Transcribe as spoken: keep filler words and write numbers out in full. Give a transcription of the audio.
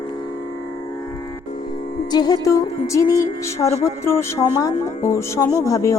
যেহেতু যিনি সর্বত্র সমান ও সমভাবে।